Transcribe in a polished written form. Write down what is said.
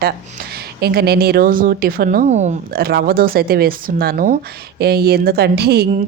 ఇంకా నేను ఈరోజు టిఫిను రవ్వ దోశ అయితే వేస్తున్నాను. ఎందుకంటే.